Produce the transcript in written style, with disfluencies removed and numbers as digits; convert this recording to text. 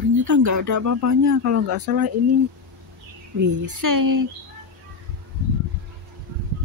Ternyata nggak ada apa-apanya. Kalau nggak salah ini WC.